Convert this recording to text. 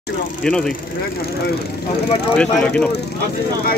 گھنو سئیں۔ بسم اللہ، گھنو۔